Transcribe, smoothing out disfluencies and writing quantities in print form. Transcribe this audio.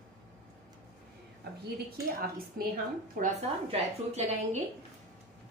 अब ये देखिए, अब इसमें हम थोड़ा सा ड्राई फ्रूट लगाएंगे।